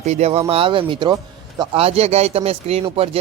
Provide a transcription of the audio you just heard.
આપી દેવામાં આવે મિત્રો. તો આજે ગાય તમે સ્ક્રીન ઉપર જે